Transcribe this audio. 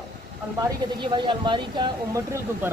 अलमारी का देखिए भाई, अलमारी का वो मटेरियल के ऊपर।